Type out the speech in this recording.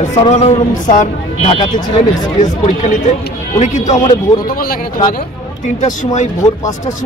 Sarwar Alam sir ঢাকাতে ছিলেন experience পরীক্ষা নিতে, উনি কিন্তু আমার ভোর রাত 3টার সময়, ভোর 5টার সময়।